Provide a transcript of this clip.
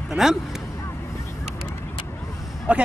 تمام؟ Okay.